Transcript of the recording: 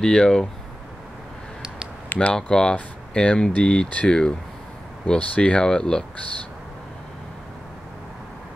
Video Malkoff MD2. We'll see how it looks.